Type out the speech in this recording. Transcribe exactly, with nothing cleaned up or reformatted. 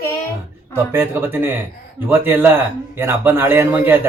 ತೊಪ್ಪೆ ಎತ್ಕೊ ಬರ್ತೀನಿ ಇವತ್ತೆಲ್ಲ. ಏನ್ ಹಬ್ಬ ನಾಳೆ ಅನ್ವಂಗೆ.